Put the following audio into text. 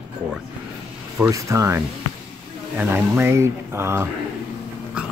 First time. And I made